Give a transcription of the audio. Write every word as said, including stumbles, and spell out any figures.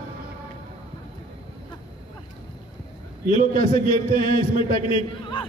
ये लोग कैसे घेरते हैं, इसमें टेक्निक।